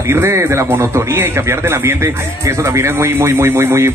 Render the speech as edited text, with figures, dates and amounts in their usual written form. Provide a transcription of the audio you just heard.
Salir de la monotonía y cambiar del ambiente, que eso también es muy, muy, muy, muy, muy.